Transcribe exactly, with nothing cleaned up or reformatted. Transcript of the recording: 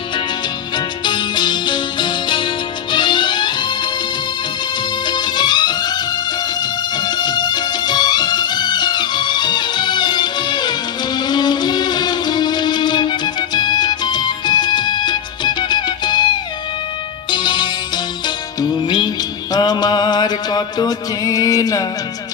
তুমি আমার কত চেনা।